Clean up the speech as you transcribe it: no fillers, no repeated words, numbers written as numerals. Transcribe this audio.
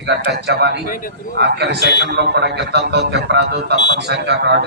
Touch అవ్వాలి. ఆఖరి second లో కూడా గిత్తలతో తిప్పరాదు, తప్పనిసరిగా రాడ్.